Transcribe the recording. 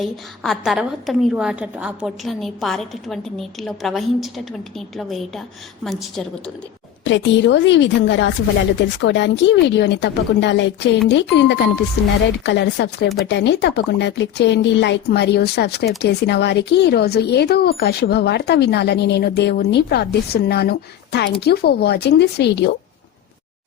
ఆ తర్వాత మీరు ఆ పొట్లాన్ని పారేటటువంటి నీటిలో, ప్రవహించేటటువంటి నీటిలో వేయట మంచి జరుగుతుంది. ప్రతిరోజు ఈ విధంగా రాశి ఫలాలు తెలుసుకోవడానికి వీడియోని తప్పకుండా లైక్ చేయండి. క్రింద కనిపిస్తున్న red colour subscribe button ని తప్పకుండా క్లిక్ చేయండి. లైక్ మరియు సబ్స్క్రైబ్ చేసిన వారికి ఈ రోజు ఏదో ఒక శుభవార్త వినాలని నేను దేవుణ్ణి ప్రార్థిస్తున్నాను. Thank you for watching this video.